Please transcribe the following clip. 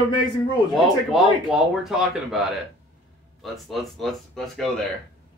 Amazing rules. You can take a break. While we're talking about it, let's go there.